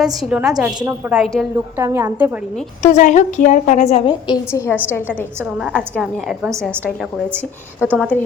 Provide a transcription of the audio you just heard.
ছিল না, যার জন্য ব্রাইডাল লুকটা আমি আনতে পারিনি। তো যাই হোক, কী আর করা যাবে। এই যে হেয়ারস্টাইলটা দেখছো তোমরা, আজকে আমি অ্যাডভান্স হেয়ারস্টাইলটা করেছি। তো তোমাদের।